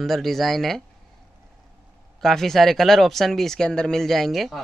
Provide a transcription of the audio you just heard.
सुंदर डिज़ाइन है, काफ़ी सारे कलर ऑप्शन भी इसके अंदर मिल जाएंगे।